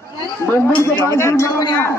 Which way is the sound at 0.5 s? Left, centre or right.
Left.